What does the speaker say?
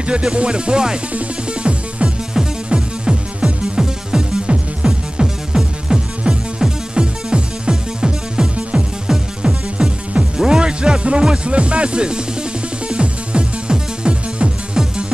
DJ Different way to fly. Reach out to the whistling masses.